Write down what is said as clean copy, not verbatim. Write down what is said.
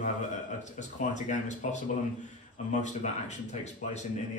Have as quiet a game as possible, and most of that action takes place in the